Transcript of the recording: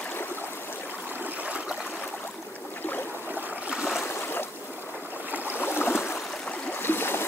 (no speech)